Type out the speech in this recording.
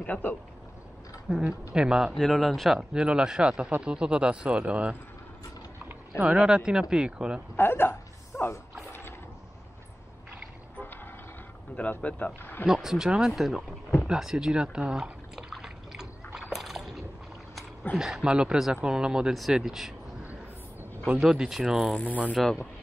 Cazzo. Ma gliel'ho lanciato, gliel'ho lasciato, ha fatto tutto da solo, eh. No, è una rattina piccola. Dai, togo. Non te l'aspettavo. No, sinceramente no. Là si è girata. Ma l'ho presa con la Model 16. Col 12 no, non mangiava.